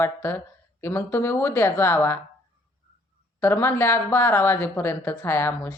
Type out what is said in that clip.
वाटतं की मग तुम्ही उद्या जावा. तर म्हणले आज 12 वाजेपर्यंतच आहे आमोश.